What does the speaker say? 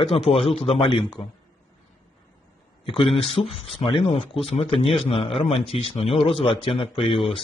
Поэтому я положил туда малинку. И куриный суп с малиновым вкусом – это нежно, романтично, у него розовый оттенок появился.